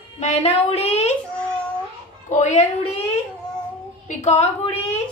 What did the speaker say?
मैना उड़ी, कोयल उड़ी, पिकॉक उड़ी।